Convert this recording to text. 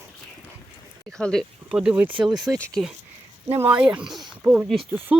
Їхали подивитися лисички. Немає, повністю.